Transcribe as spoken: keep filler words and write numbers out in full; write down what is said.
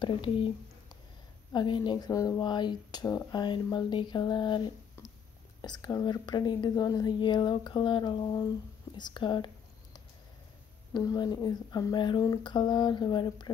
Pretty. Again next one is white and multicolor skirt, very pretty. This one is a yellow color long skirt. This one is a maroon color, so very pretty.